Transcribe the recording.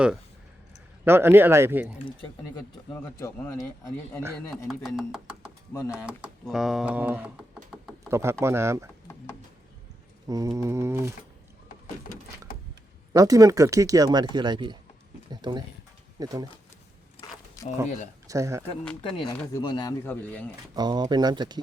แล้วอันนี้อะไรพี่ อันนี้กระจกน้ำกระจกมั้งอันนี้นั่นอันนี้เป็นหม้อน้ำตัว อ๋อ พักหม้อน้ำ ตัวพักหม้อน้ำ แล้วที่มันเกิดขี้เกียจออกมาคืออะไรพี่เนี่ยตรงนี้เนี่ยตรงนี้ อ๋อนี่เหรอ ใช่ฮะ ก็นี่แหละก็คือหม้อน้ำที่เข้าไปเลี้ยงเนี่ย อ๋อ เป็นน้ำจากขี้